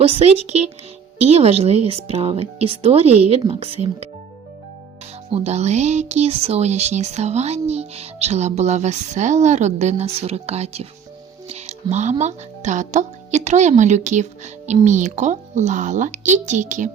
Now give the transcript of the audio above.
Посидьки і важливі справи. Історії від Максимки. У далекій сонячній саванні жила була весела родина сурикатів. Мама, тато і троє малюків – Міко, Лала і Тікі.